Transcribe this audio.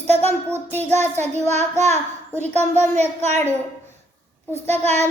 పుస్తకం పూర్తిగా చదివాక ఉరికంబం ఎక్కాడు. పుస్తకాలు.